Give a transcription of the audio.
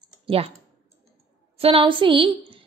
Yeah. So now see,